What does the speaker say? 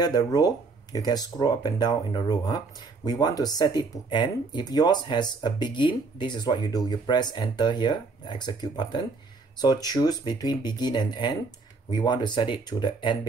The row, you can scroll up and down in the row. Huh? We want to set it to end. If yours has a begin, this is what you do. You press enter here, the execute button. So choose between begin and end. We want to set it to the end.